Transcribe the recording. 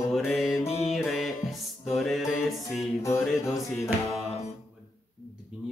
Rê mî rê es do rê rê sî do rê do sî la. Dibînî.